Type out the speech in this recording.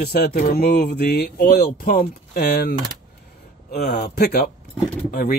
Just had to remove the oil pump and pickup. I